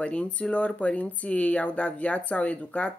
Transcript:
Părinților, părinții i-au dat viața, au educat.